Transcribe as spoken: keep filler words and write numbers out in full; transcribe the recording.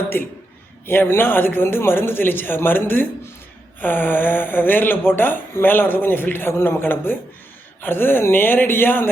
ஏன் அப்படின்னா அதுக்கு வந்து மருந்து தெளித்தா மருந்து வேரில் போட்டால் மேலே வரது கொஞ்சம் ஃபில்டர் ஆகும்னு நம்ம கணக்கு. அடுத்தது நேரடியாக அந்த.